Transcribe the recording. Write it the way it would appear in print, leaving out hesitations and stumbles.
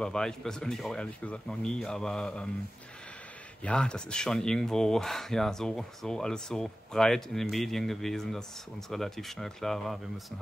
War ich persönlich auch ehrlich gesagt noch nie, aber ja, das ist schon irgendwo ja, so alles so breit in den Medien gewesen, dass uns relativ schnell klar war, wir müssen